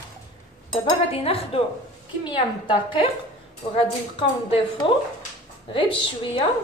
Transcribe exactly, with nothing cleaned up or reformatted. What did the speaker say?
دابا غادي ناخذ كمية من الدقيق وغادي نبقاو نضيفو غير بشوية.